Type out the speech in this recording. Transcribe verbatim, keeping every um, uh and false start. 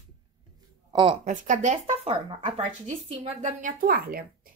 Ó, vai ficar desta forma, a parte de cima da minha toalha.